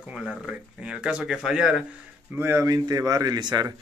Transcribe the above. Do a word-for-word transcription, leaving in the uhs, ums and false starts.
Con la red. En el caso que fallara, nuevamente va a realizar.